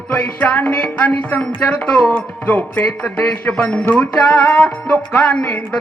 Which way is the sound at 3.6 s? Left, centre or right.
Centre.